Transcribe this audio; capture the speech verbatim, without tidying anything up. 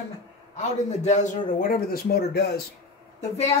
Out in the desert or whatever this motor does, the vast